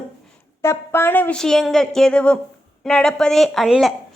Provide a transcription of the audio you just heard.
தப்பான விஷயங்கள் எதுவும் நடப்பதே அல்ல.